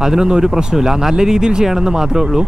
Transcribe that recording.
അതിനൊന്നും ഒരു പ്രശ്നമില്ല. നല്ല രീതിയിൽ ചെയ്യണമെന്ന് മാത്രമേ ഉള്ളൂ.